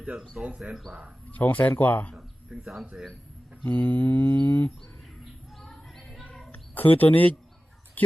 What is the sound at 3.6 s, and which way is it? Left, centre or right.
Mantra, left.